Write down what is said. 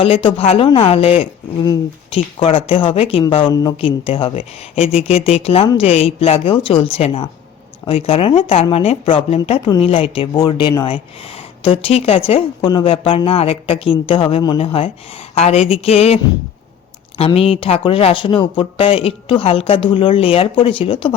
চলে তো ভালো, না হলে ঠিক করাতে হবে কিংবা অন্য কিনতে হবে। এদিকে দেখলাম যে এই প্লাগেও চলছে না, ওই কারণে তার মানে প্রবলেমটা টুনি লাইটে, বোর্ডে নয়। তো ঠিক আছে, কোনো ব্যাপার না, আরেকটা কিনতে হবে মনে হয়। আর এদিকে আমি ঠাকুরের আসনে উপরটা একটু হালকা ধুলোর লেয়ার পড়েছিল, তো।